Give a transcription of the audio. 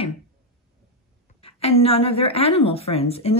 And none of their animal friends in